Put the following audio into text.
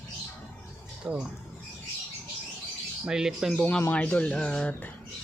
Ito. Maliliit pa yung bunga, mga idol, at